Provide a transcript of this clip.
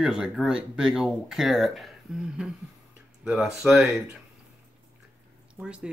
Here's a great big old carrot that I saved. Where's the